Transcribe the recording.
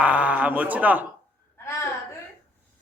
아, 멋지다. 하나, 둘.